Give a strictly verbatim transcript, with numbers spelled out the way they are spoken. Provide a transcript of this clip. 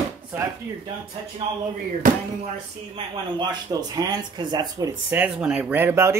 So after you're done touching all over your Vanium R C, you might wanna wash those hands, 'cause that's what it says when I read about it.